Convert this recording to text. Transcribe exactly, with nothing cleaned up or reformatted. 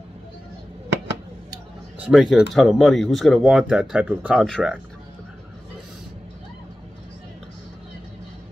He's making a ton of money. Who's gonna want that type of contract?